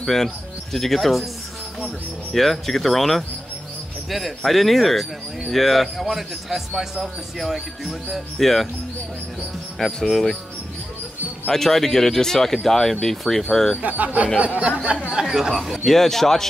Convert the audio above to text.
Been? Did you get the? Wonderful. Yeah? Did you get the Rona? I didn't. I didn't either. Yeah. I wanted to test myself to see how I could do with it. Yeah. Absolutely. I tried to get it just so I could die and be free of her. You know? Yeah, it shot.